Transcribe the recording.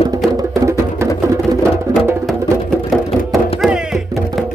Three.